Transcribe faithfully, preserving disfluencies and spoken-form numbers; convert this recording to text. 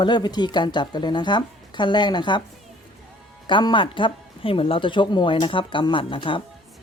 มาเริ่มวิธีการจับกันเลยนะครับ ขั้นแรกนะครับ กำหมัดครับให้เหมือนเราจะชกมวยนะครับกำหมัดนะครับ